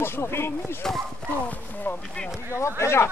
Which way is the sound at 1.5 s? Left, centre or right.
Left.